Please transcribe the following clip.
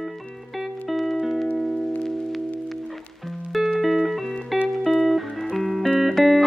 (no speech)